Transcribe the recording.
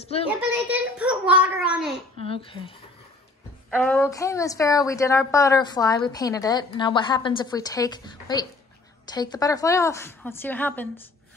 Blue. Yeah, but I didn't put water on it. Okay. Okay, Miss Farrah, we did our butterfly. We painted it. Now what happens if we take the butterfly off? Let's see what happens.